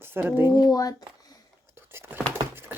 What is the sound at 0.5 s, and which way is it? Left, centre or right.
Speech, left.